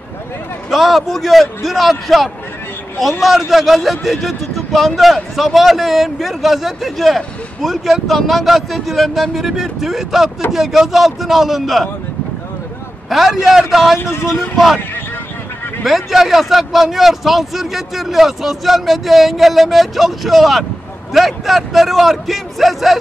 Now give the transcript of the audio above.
Daha bugün, dün akşam onlarca gazeteci tutuklandı. Sabahleyin bir gazeteci, bu ülkenin tanınan gazetecilerinden biri bir tweet attı diye gözaltına alındı. Her yerde aynı zulüm var. Medya yasaklanıyor, sansür getiriliyor, sosyal medyayı engellemeye çalışıyorlar. Tek dertleri var, kimse ses